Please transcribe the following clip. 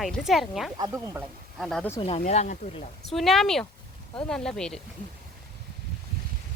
ഇത് ചെരങ്ങ. അത് കുമ്പളങ്ങ അല്ല, അത് സുനാമി, അത് അങ്ങനത്തെ ഉരുള. സുനാമിയോ? അത് നല്ല പേര്.